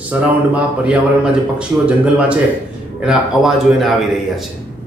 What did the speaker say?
સરાઉન્ડમાં, પર્યાવરણમાં જે પક્ષીઓ જંગલમાં છે એના અવાજો એને આવી રહ્યા છે.